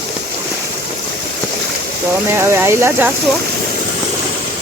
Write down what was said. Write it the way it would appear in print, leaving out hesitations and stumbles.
તો અમે હવે આયલા જાશું.